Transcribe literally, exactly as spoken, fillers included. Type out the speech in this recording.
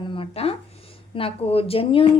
అనమాట. నాకు జెన్యున్.